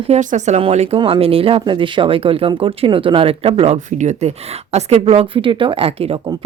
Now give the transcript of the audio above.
Viewers, আসসালামু আলাইকুম। আমি নীলা, আপনাদের সবাইকে welcome করছি নতুন আরেকটা ব্লগ ভিডিওতে। আজকের ব্লগ ভিডিওটাও একই রকম।